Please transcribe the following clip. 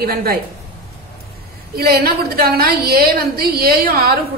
Given by, இதுல என்ன கொடுத்துட்டாங்கன்னா ஏ வந்து ஏயும் ஆரும்.